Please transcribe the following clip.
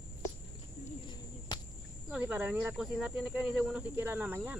No, si para venir a cocinar tiene que venirse uno siquiera en la mañana.